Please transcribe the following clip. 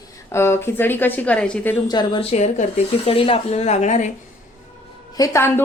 खिचडी कशी करायची ते तुमच्याबरोबर शेअर करते. खिचडीला आपल्याला लागणार आहे हे तांदूळ.